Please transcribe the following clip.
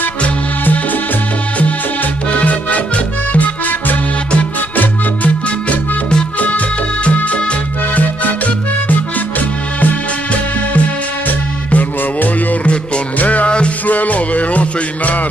De nuevo yo retorné al suelo de José Ignacio.